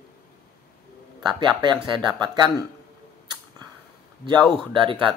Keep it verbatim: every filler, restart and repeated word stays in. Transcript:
Tapi apa yang saya dapatkan jauh dari kata.